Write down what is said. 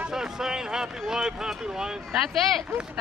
Saying happy wife, happy life. That's it.